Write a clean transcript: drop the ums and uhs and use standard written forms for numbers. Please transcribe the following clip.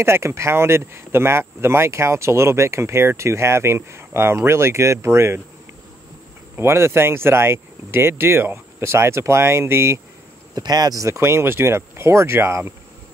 That compounded the mite counts a little bit compared to having really good brood. One of the things that I did do, besides applying the pads, is the queen was doing a poor job.